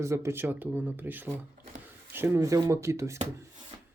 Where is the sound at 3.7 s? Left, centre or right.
Right.